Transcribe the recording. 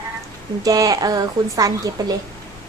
กุญแจ คุณซันเก็บไปเลย